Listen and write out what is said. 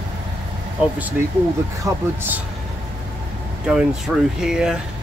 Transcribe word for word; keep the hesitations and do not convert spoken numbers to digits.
Obviously all the cupboards going through here.